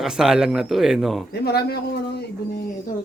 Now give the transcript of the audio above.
Kasalang na to eh, no? Eh, marami akong ano, ibon ni ito.